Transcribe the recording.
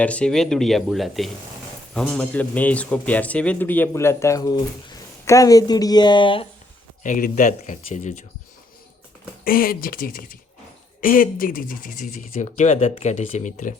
से वेदुड़िया बुलाते हैं हम, मतलब मैं इसको प्यार से વેદુડિયા बुलाता हूँ. કા વેદુડિયા? આગળ દાંત કાઢશે, જોજો. એ જીક જીક જીક જીક, એ જીક જીક જીક જીક જીક જીક, કેવા દાંત કાઢે છે મિત્ર.